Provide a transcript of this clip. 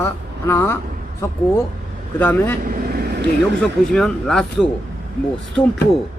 하나 섰고, 그 다음에 이제 여기서 보시면 라쏘, 뭐 스톰프,